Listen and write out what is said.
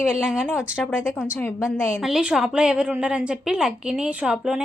వెళ్ళాం కానీ వచ్చేటప్పుడు అయితే కొంచెం ఇబ్బంది అయింది. మళ్ళీ షాప్ లో ఎవరు ఉండరని చెప్పి లక్కీని షాప్ లోనే.